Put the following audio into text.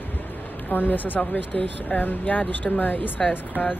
Und mir ist es auch wichtig, ja, die Stimme Israels quasi.